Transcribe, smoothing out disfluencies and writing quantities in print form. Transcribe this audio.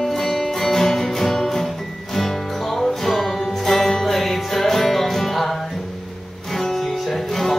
ขอโทษที่ทำให้เธอต้องอาย ที่ใช้แต่